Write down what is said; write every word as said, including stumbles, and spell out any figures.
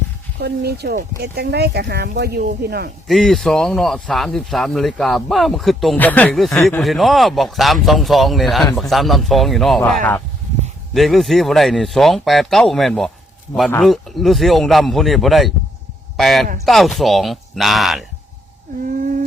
คนมีโชคเอ็ดจังได้กะหามบ่อยู่พี่น้อง ตีสองเนาะสามสิบสามนาฬิกาบ้ามันคือตรงกับเด็กฤาษีกูที่เนาะบอกสามสองสองนี่นะอันบอกสามสามสองนี่เนาะ บอกครับ เด็กฤาษีบ่ได้นี่สองแปดเก้าแม่นบ่บัดฤฤาษีองค์ดำผู้นี้บ่ได้แปดเก้าสองนาน อืม